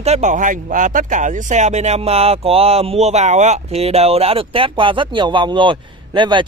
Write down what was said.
Kết bảo hành và tất cả những xe bên em có mua vào ấy, thì đều đã được test qua rất nhiều vòng rồi. Nên về.